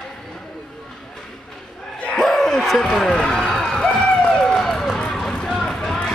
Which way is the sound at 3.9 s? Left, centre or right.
Left.